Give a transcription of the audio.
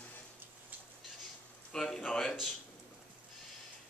But, you know, it's.